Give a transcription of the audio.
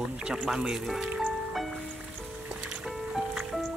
ចាប់បានមេវាបាទ។